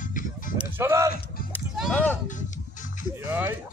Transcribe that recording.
Sådan! Sådan! Jaj.